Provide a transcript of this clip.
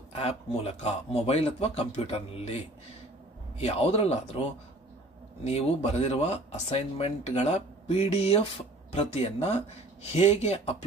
App ಮೂಲಕ mobile ಅಥವಾ ಕಂಪ್ಯೂಟರ್ನಲ್ಲಿ ಯಾವುದರಲ್ಲಾದರೂ ನೀವು ಬರೆದಿರುವ ಅಸೈನ್ಮೆಂಟ್ಗಳ PDF ಪ್ರತಿಯನ್ನು ಹೇಗೆ.